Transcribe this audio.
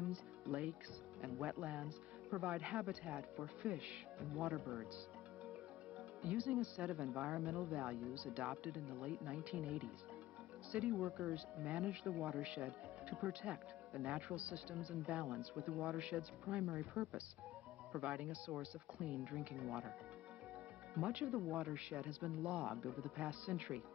Lakes, and wetlands provide habitat for fish and waterbirds. Using a set of environmental values adopted in the late 1980s, city workers manage the watershed to protect the natural systems in balance with the watershed's primary purpose, providing a source of clean drinking water. Much of the watershed has been logged over the past century.